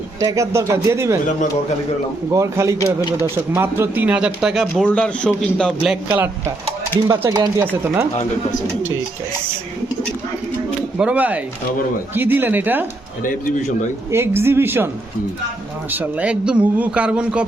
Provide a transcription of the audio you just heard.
টাকার দরকার, দিয়ে দিবেন। বললাম না, ঘর খালি করলাম। গড় খালি করে ফেলবে দর্শক। মাত্র 3000 টাকা বোল্ডার শোকিং, তাও ব্ল্যাক কালারটা। ডিম বাচ্চা গ্যারান্টি আছে তো না? 100%। ঠিক আছে বড় ভাই। হ্যাঁ বড় ভাই। কি দিলেন এটা? এটা এক্সিবিশন ভাই। এক্সিবিশন, মাশাআল্লাহ, একদম হুবহু কার্বন কপি।